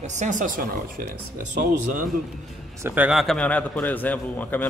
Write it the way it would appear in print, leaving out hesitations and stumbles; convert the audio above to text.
É sensacional a diferença. É só usando. Você pegar uma caminhoneta, por exemplo, uma caminhoneta